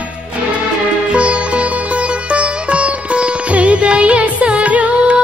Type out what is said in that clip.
ഹൃദയ.